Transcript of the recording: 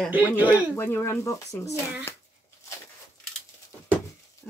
When you're unboxing stuff. Yeah.